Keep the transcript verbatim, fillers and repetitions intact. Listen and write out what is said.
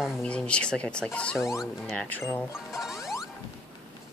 I'm wheezing just 'cause like it's like so natural.